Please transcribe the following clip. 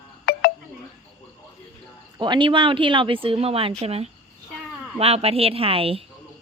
โอ้อันนี้ว่าวที่เราไปซื้อเมื่อวานใช่ไหม ใช่ ว่าวประเทศไทย